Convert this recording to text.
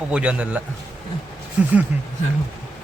ಪೂಜೆ ಒಂದಿಲ್ಲ.